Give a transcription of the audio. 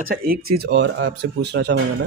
अच्छा, एक चीज़ और आपसे पूछना चाहूँगा मैं।